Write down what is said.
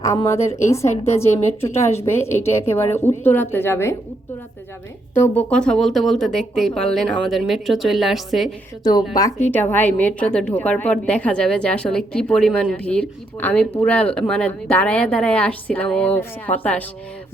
আমাদের এই সাইড দিয়ে যে মেট্রোটা আসবে এটা একেবারে উত্তরাতে যাবে। তো কথা বলতে বলতে দেখতেই পারলেন আমাদের মেট্রো চলে আসছে। তো বাকিটা ভাই মেট্রোতে ঢোকার পর দেখা যাবে যে আসলে কি পরিমাণ ভিড়। আমি পুরা মানে দাঁড়ায়া দাঁড়ায়া আসছিলাম, ও হতাশ।